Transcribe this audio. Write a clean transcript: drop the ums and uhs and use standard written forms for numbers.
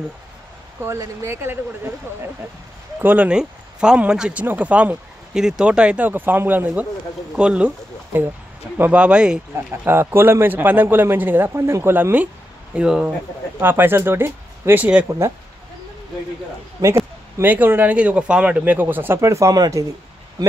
కోళ్ళని మేకలను కూడా చూడు. కోళ్ళని ఫామ్ మంచి చిన్న ఒక ఫామ్. ఇది తోట అయితే ఒక ఫామ్ కూడా ఉంది. ఇగో కోళ్ళు, ఇగో మా బాబాయ్ కోళ్ళ పెంచి పందెం కోళ్ళ పెంచింది కదా, పందెం కోళ్ళు అమ్మి ఇగో ఆ పైసలతోటి వేస్ట్ చేయకుండా మేక ఉండడానికి ఇది ఒక ఫామ్ అన్నట్టు, మేక కోసం సపరేట్ ఫామ్ అన్నట్టు ఇది.